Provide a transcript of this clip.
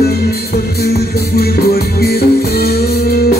Tâm tư dâng vui buồn kiếp sống.